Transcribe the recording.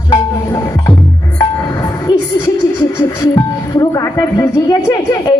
ইস, ছি ছি ছি ছি ছি, পুরো গাটা ভিজে গেছে। এই।